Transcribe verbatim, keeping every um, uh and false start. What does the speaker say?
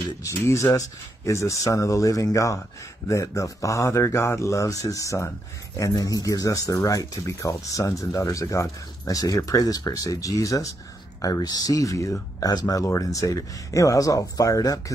That Jesus is the Son of the living God, that the Father God loves his Son, and then he gives us the right to be called sons and daughters of God. I said, here, pray this prayer. Say, Jesus, I receive you as my Lord and Savior. Anyway, I was all fired up.